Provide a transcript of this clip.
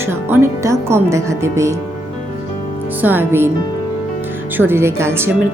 অনেকটা কম দেখা দেবে। সয়াবিন শরীরে ক্যালসিয়ামের।